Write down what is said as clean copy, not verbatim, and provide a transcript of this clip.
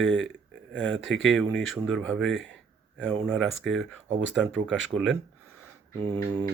থেকে উনি সুন্দরভাবে ওনার আজকে অবস্থান প্রকাশ করলেন।